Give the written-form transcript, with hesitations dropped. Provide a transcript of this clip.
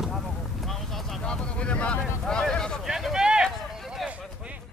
Μπράβο, Ζάζα, μπράβο.